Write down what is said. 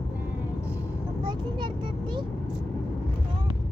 ഉപ്പച്ചിന്റെ അടുത്തെത്തി.